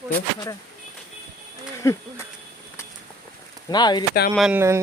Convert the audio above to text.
ના, આવી રીતે આમાં.